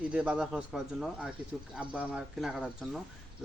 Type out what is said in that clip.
ঈদে বাজার খরচ করার জন্য, আর কিছু আব্বা আমার কেনাকাটার জন্য।